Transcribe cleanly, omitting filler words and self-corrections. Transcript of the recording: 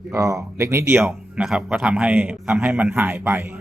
ก็เล็กนิดเดียวนะครับ ก็ทำให้มันหายไป